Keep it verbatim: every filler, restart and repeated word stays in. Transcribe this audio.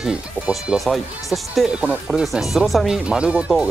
ひお越しください。そしてこのこれですね、スロサミ丸ごと。